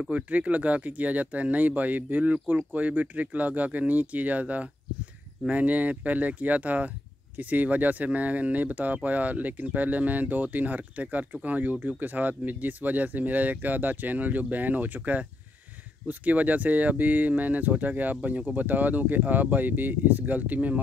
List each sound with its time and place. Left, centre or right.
0.0 s speech: right